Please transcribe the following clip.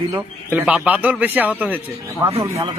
দিল। তাহলে বাদল বেশি আহত হয়েছে। বাদল মেলা।